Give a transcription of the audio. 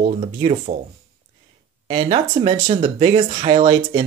Bold and the Beautiful. And not to mention the biggest highlight in